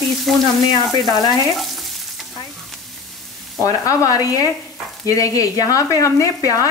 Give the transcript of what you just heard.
Teaspoon हमने यहाँ पे डाला है। और अब आ रही है, ये देखिए यहाँ पे हमने प्याज।